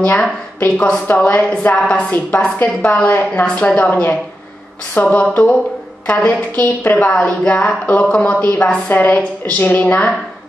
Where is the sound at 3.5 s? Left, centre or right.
Left.